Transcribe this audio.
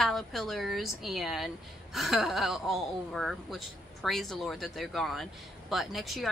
Caterpillars and all over, which praise the Lord that they're gone. But next year.